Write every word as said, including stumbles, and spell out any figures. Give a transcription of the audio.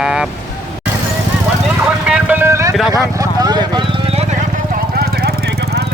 บ วันนี้คุณบินบรรลือฤทธิ์ พี่น้องครับ คุณไทยบรรลือฤทธิ์นะครับทั้งสองท่านนะครับเอกพันธ์